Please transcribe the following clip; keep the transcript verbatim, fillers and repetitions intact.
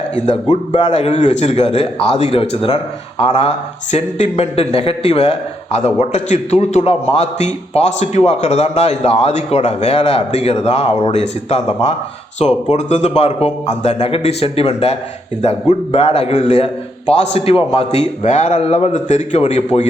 இந்த good bad அகலில் வச்சிருக்காரு ஆதிக் ரவிச்சந்திரன். ஆனால் சென்டிமெண்ட்டு நெகட்டிவை அதை ஒட்டச்சி தூள் தூளாக மாற்றி பாசிட்டிவ் ஆக்கிறதாண்டா இந்த ஆதிக்கோட வேலை அப்படிங்கிறது தான் அவருடைய சித்தாந்தமாக. ஸோ பொறுத்து வந்து பார்ப்போம், அந்த நெகட்டிவ் சென்டிமெண்ட்டை இந்த குட் பேட் அகலில் பாசிட்டிவாக மாற்றி வேற லெவலில் தெறிக்க வரிய போகிறார்.